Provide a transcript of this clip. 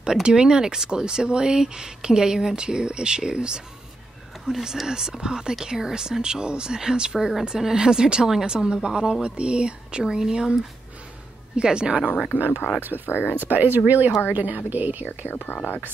But doing that exclusively can get you into issues. What is this? Apothecare Essentials. It has fragrance in it, as they're telling us on the bottle with the geranium. You guys know I don't recommend products with fragrance, but it's really hard to navigate hair care products.